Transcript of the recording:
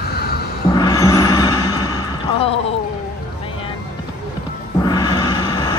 Oh, man.